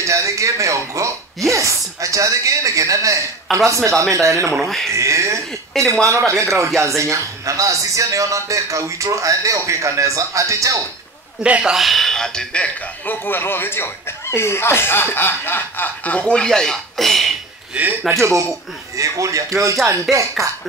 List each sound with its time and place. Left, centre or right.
0.0 s a man's voice: right
4.6 s speech: centre
4.9 s a man's voice: right
11.4 s speech: centre
11.7 s speech: centre
17.8 s a man's voice: centre
18.1 s a man's voice: right